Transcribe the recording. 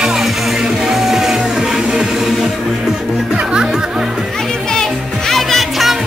I can say, I got tongue.